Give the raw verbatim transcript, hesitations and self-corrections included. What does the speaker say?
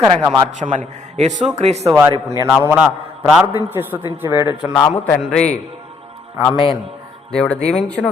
కరంగా మార్చమని యేసుక్రీస్తు వారి పుణ్యనామమున ప్రార్థించి స్తుతించి వేడుచున్నాము తండ్రి, ఆమేన్. దేవుడు దీవించును.